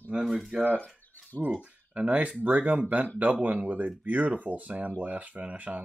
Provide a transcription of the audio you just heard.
And then we've got, ooh, a nice Brigham bent Dublin with a beautiful sandblast finish on